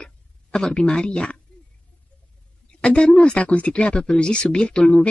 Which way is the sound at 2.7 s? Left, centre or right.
Centre.